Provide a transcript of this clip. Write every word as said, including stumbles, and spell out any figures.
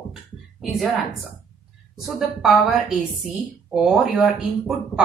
Is your answer. So the power A C or your input power.